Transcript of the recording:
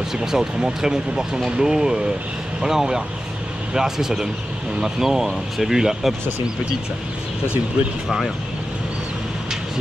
C'est pour ça, autrement, très bon comportement de l'eau. Voilà, on verra. On verra ce que ça donne. Maintenant, vous avez vu là, hop, ça c'est une petite, ça. Ça c'est une poulette qui fera rien.